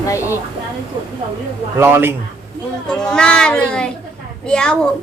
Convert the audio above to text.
อะไรอีก ลอลิง ตรงหน้าเลย เดี๋ยวผม